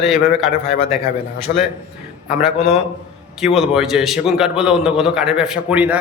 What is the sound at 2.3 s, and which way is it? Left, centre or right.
A man's voice, centre.